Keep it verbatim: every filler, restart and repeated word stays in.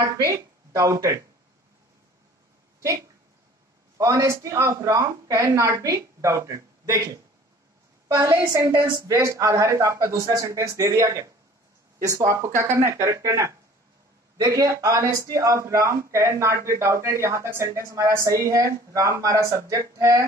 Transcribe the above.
Be doubted. ठीक, honesty of Ram can not be doubted. देखिए पहले ही सेंटेंस बेस्ड आधारित आपका दूसरा सेंटेंस दे दिया गया, इसको आपको क्या करना है, करेक्ट करना है। देखिए honesty of Ram can not be doubted, यहां तक सेंटेंस हमारा सही है, राम हमारा सब्जेक्ट है।